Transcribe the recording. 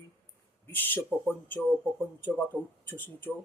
বিশ্ব প্রপঞ্চ প্রপঞ্চগত উচ্চ নিচ।